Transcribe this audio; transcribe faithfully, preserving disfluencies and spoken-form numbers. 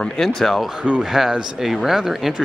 Intel, who has a rather interesting